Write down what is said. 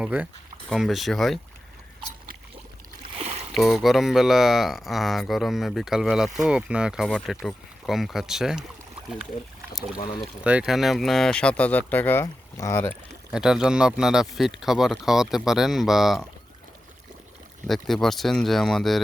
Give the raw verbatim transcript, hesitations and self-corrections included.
হবে, কম বেশি হয়। তো গরমবেলা, গরমে বিকালবেলা তো আপনার খাবারটা একটু কম খাচ্ছে। তো এখানে আপনার সাত হাজার টাকা। আর এটার জন্য আপনারা ফিট খাবার খাওয়াতে পারেন, বা দেখতে পাচ্ছেন যে আমাদের।